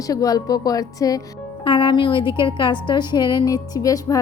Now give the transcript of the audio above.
গল্প করছে, আর আমি ওইদিকের কাজটাও সেরে নিচ্ছি। বেশ ভালো।